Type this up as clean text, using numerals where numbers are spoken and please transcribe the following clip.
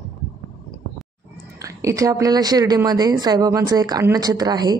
इथे आपल्याला शिर्डीमध्ये साईबाबांचं एक अन्नछत्र आहे.